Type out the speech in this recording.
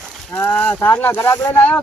હા, સારના ગ્રાહક લઈને આવ્યો.